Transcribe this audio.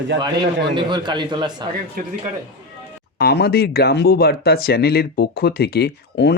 বাড়ি বন্দিপুর কালীতলার সামনে। আমাদের গ্রাম্য বার্তা চ্যানেলের পক্ষ থেকে।